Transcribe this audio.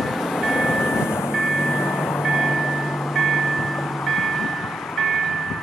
(no speech)